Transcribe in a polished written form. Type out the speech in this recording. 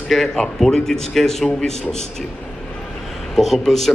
A politické souvislosti. Pochopil jsem.